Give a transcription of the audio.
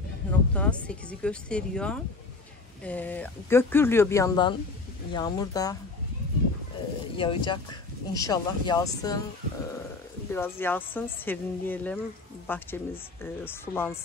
Nokta 8'i gösteriyor. Gök gürlüyor bir yandan. Yağmur da yağacak. İnşallah yağsın. Biraz yağsın, serinleyelim. Bahçemiz sulansın.